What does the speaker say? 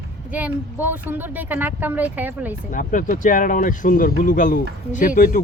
যে বউ সুন্দর দেখা নাক কামড়াই খাইয়া ফেলাইছে। না, আপনার তো চেহারাটা অনেক সুন্দর, গুলু গালু, সে তো একটু।